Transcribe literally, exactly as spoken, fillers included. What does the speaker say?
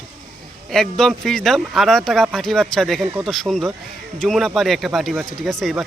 একদম ফিক্স দাম আট হাজার টাকা পাঠি বাচ্চা। দেখেন কত সুন্দর যমুনা পাড়ি একটা পাটি বাচ্চা, ঠিক আছে? এই বাচ্চা।